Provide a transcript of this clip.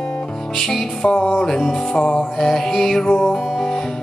She'd fallen for a hero.